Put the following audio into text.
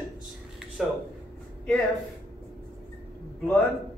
So if blood